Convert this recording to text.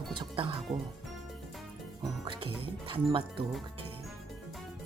적당하고 그렇게 단맛도 그렇게.